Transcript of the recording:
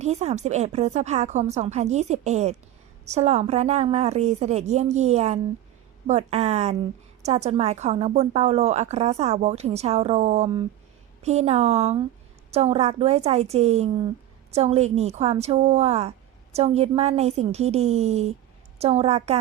ที่ 31 พฤษภาคม 2021 ฉลองพระนางมารีเสด็จเยี่ยมเยียน บทอ่านจากจดหมายของนักบุญเปาโลอัครสาวกถึงชาวโรม พี่น้อง จงรักด้วยใจจริง จงหลีกหนีความชั่ว จงยึดมั่นในสิ่งที่ดี จงรักกัน